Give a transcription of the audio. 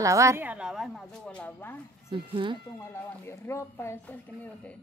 Lavar. Sí, a lavar, madrugo a lavar. Sí, me pongo a lavar mi ropa, después que miro que.